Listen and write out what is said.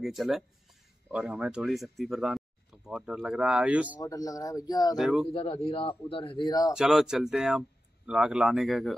आगे चले और हमें थोड़ी शक्ति प्रदान। तो बहुत डर लग रहा है आयुष, बहुत डर लग रहा है भैया, इधर अंधेरा उधर अंधेरा। चलो चलते हैं हम राख लाने के।